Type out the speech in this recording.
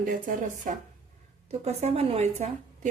अंड्याचा रस्सा तो कसा बनवायचा ते.